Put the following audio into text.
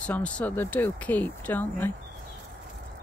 On, so they do keep, don't they?